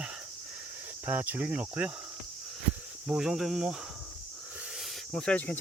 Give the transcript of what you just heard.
다 주름이 넣고요. 뭐 이 정도면 뭐 사이즈 괜찮.